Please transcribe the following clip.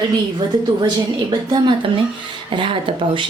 ચરબી, વધતું વજન એ બધામાં તમને રાહત અપાવશે.